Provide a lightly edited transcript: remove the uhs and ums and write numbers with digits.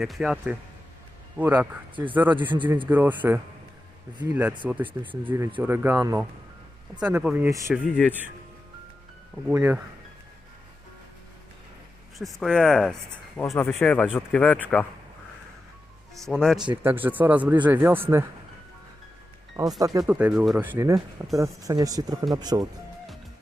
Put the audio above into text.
Kwiaty. Burak 0,99 groszy. Wilec złoty 79, oregano. Ceny powinniście widzieć. Ogólnie wszystko jest. Można wysiewać, rzodkieweczka, słonecznik, także coraz bliżej wiosny. A ostatnio tutaj były rośliny, a teraz przenieść się trochę na przód.